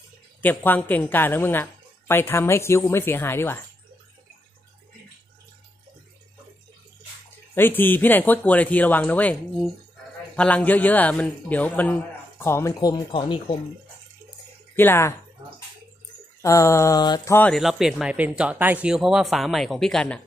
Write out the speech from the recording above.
เก็บความเก่งกาจของมึงอะไปทำให้คิ้วกูไม่เสียหายดีกว่า เฮ้ยทีพี่แนนโคตรกลัวเลยทีระวังนะเว้ย พลังเยอะๆอะมันเดี๋ยวมันของมันคมของมีคม พี่ลา ท่อเดี๋ยวเราเปลี่ยนใหม่เป็นเจาะใต้คิ้วเพราะว่าฝาใหม่ของพี่กันอะ